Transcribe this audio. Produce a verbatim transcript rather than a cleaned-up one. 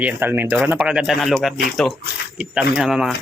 Oriental Mindoro. Napakaganda ng lugar dito. Kita niyo naman, mga